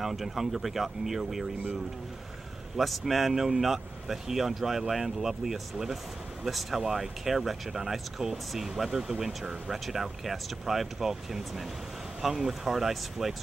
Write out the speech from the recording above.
And hunger begot mere weary mood. Lest man know not that he on dry land loveliest liveth, list how I, care wretched on ice-cold sea, weathered the winter, wretched outcast, deprived of all kinsmen, hung with hard ice flakes.